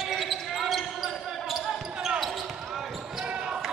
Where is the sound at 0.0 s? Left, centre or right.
Centre.